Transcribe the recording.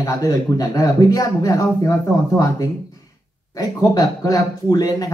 นะครับถ้าเกิดคุณอยากได้แบบพี่อันผมอยากเอาเสียงแบบสว่างสว่างเสียง ให้ครบแบบก็แล้ว full range นะ